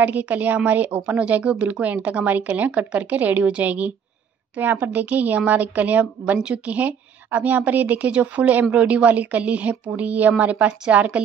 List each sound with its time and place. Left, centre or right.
0.0 s a woman's voice: right